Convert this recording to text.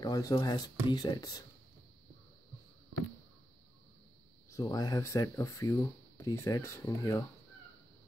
It also has presets. So I have set a few presets in here.